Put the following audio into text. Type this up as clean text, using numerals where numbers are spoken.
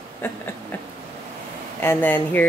And then here